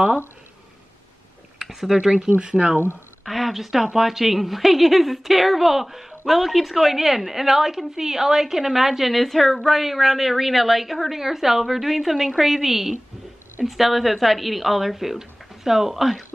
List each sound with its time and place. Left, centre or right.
1.6 s a sound: centre
1.9 s speech: centre
2.3 s speech: right
3.3 s speech: centre